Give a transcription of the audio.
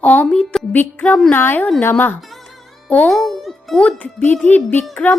অমিত বিক্রমনায় নমঃ। ওং উদ্বিধি বিক্রম।